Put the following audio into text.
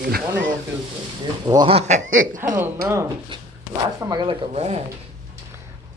One of them feels like different. Why? I don't know. Last time I got like a rash.